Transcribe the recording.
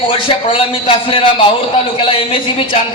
वर्ष प्रलंबित असलेला माहूर तालुक्याला MSEB.